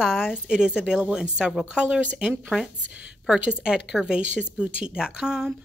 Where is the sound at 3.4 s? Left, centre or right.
Centre.